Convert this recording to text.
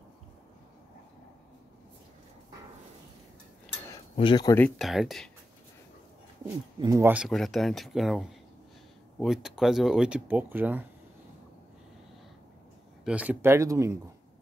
Hoje eu acordei tarde. Eu não gosto de acordar tarde, era 8, quase 8 e pouco já. Parece que perde domingo.